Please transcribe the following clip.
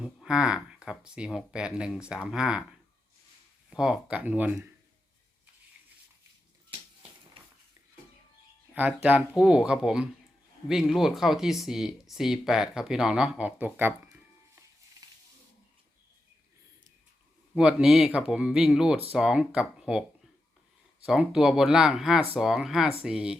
5ครับ 468135 พ่อกระนวล อาจารย์ผู้ครับผม วิ่งลูดเข้าที่4 4 8ครับพี่น้องเนาะออกตัวกลับ งวดนี้ครับผมวิ่งลูด2กับ6 2ตัวบนล่าง52 54